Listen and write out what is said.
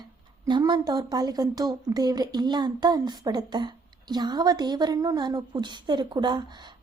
ನಮ್ಮಂಥವ್ರ ಪಾಲಿಗಂತೂ ದೇವರೇ ಇಲ್ಲ ಅಂತ ಅನ್ನಿಸ್ಬಿಡುತ್ತೆ. ಯಾವ ದೇವರನ್ನು ನಾನು ಪೂಜಿಸಿದರೂ ಕೂಡ.